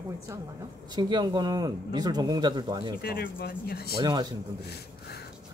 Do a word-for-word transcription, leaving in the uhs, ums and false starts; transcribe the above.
있지 않나요? 신기한 거는 미술 전공자들도 아니에요. 다 기대를 많이 하시. 원형하시는 분들이.